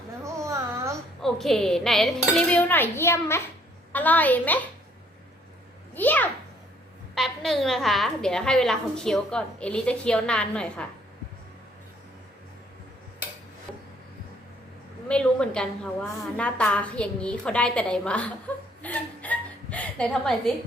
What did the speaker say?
หอม โอเค ไหนรีวิวหน่อยเยี่ยมไหมอร่อยไหมเยี่ยม แป๊บหนึ่งนะคะ เดี๋ยวให้เวลาเขาเคี้ยวก่อน เอลิจะเคี้ยวนานหน่อยค่ะ ไม่รู้เหมือนกันค่ะว่า หน้าตาอย่างนี้เขาได้แต่ใดมา ไหนทำใหม่สิ